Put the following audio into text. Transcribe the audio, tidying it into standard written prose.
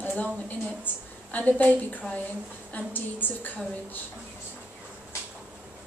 Along in it, and a baby crying, and deeds of courage.